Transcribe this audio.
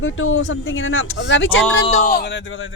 ಬಿಟ್ಟು ಸಮಥಿಂಗ್ ಏನೋ ರವಿಚಂದ್ರನ್ದು. ಗೊತ್ತಾಯ್ತು, ಗೊತ್ತಾಯ್ತು.